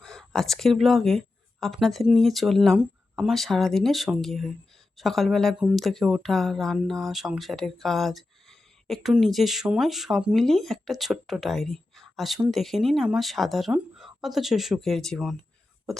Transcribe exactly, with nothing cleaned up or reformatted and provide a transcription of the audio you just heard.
আজকের ব্লগে আপনাদের নিয়ে চললাম আমার সারাদিনের সঙ্গী হয়ে। সকালবেলা ঘুম থেকে ওঠা, রান্না, সংসারের কাজ, একটু নিজের সময়, সব মিলিয়ে একটা ছোট্ট ডায়েরি। আসুন দেখে নিন আমার সাধারণ অথচ সুখের জীবন।